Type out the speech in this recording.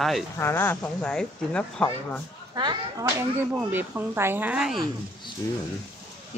ႁႃႉၼႃႇ ၽွင်တႆး ၵိၼ်ၼႃႇၽွင်မႃး။ ဢေႃႈ ဢႅင်ႇၵေႃႈ ပေႃးပဵၼ်ၽွင်တႆးႁႆႈ။ သိုဝ်ႉ